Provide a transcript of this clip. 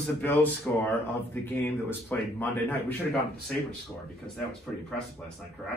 The Bills score of the game that was played Monday night. We should have gotten the Sabres score because that was pretty impressive last night, correct?